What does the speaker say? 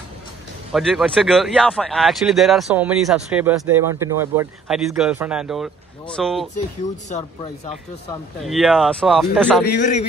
What's a girl? Yeah, fine. Actually, there are so many subscribers. They want to know about Hari's girlfriend and all. No, so it's a huge surprise after some time. Yeah, so after some. We will reveal.